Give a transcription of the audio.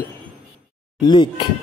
Leak.